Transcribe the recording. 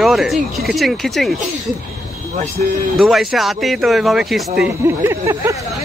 Khiching Khiching Dubai से आती तो এভাবে খিচতি।